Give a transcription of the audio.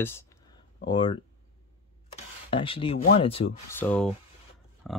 Or actually wanted to. So.